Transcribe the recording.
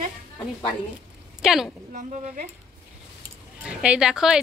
আমি পারিনি। কেন? লম্বাভাবে। এই দেখো।